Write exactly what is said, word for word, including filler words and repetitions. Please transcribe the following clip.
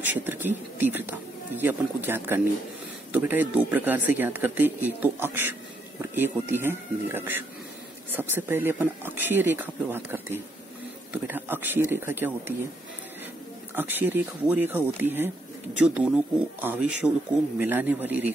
क्षेत्र की तीव्रता, ये अपन को ज्ञात करनी है। तो बेटा ये दो प्रकार से ज्ञात करते हैं, एक तो अक्ष और एक होती है निरक्ष। सबसे पहले अपन अक्षीय रेखा पे बात करते हैं। तो बेटा अक्षीय रेखा क्या होती है? अक्षीय रेखा वो रेखा होती है जो दोनों को आवेशों को मिलाने वाली रेखा।